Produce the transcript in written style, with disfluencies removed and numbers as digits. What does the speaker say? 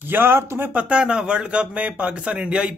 यार तुम्हें पता है ना, वर्ल्ड कप में पाकिस्तान इंडिया ही।